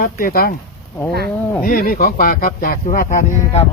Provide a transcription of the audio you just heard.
ครับเจตัง โอ้ นี่มีของฝากครับจากสุราษฎร์ธานีครับ